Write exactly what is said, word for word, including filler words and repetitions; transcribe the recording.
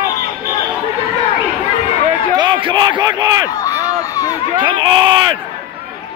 Go, come on, come on, come on! Come on!